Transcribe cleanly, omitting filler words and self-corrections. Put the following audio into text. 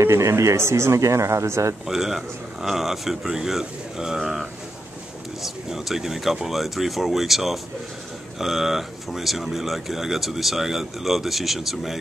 Maybe an NBA season again, or how does that? Oh yeah, I feel pretty good. It's, you know, taking a couple, like 3-4 weeks off. For me, it's gonna be like I got to decide. I got a lot of decisions to make.